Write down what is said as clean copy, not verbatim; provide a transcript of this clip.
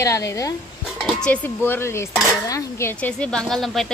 రాలేదు. వచ్చేసి బోర్లు చేస్తుంది కదా. ఇంక వచ్చేసి బంగాళదుంప అయితే.